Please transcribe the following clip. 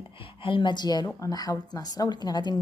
ها الماء ديالو أنا حاولت نعصره، ولكن غادي.